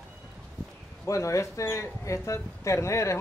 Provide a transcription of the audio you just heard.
Bueno, esta ternera es